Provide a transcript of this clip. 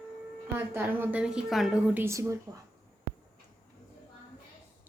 আর তার মধ্যে আমি কি কাণ্ড ঘটিয়েছি বলবো?